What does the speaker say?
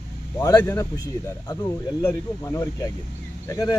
ಭಾಳ ಜನ ಖುಷಿ ಇದ್ದಾರೆ. ಅದು ಎಲ್ಲರಿಗೂ ಮನವರಿಕೆ ಆಗಿದೆ. ಯಾಕಂದರೆ.